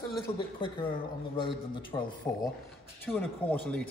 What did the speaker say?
A little bit quicker on the road than the 12.4, 2.25 litre.